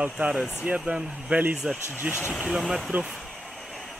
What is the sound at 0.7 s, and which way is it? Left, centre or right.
Speech, right.